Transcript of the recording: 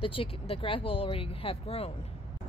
The grass will already have grown.